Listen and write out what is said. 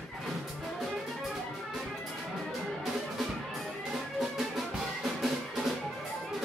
(no speech)